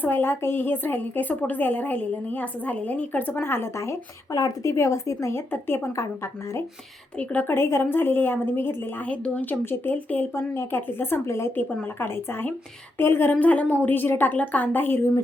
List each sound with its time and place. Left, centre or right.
0.0 s a woman's voice: left
3.4 s speech: left
5.5 s a woman's voice: left
7.2 s a woman's voice: left
7.5 s a woman's voice: left
9.0 s a woman's voice: left
10.3 s a woman's voice: left
13.4 s a woman's voice: left